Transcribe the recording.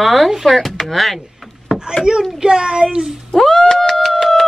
For one. Ayun, guys! Woo!